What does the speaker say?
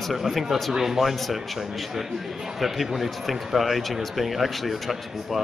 So I think that's a real mindset change, that people need to think about aging as being actually attractable by